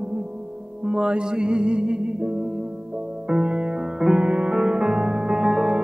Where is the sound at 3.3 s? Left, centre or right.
Right.